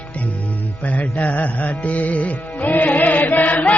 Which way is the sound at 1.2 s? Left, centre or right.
Left.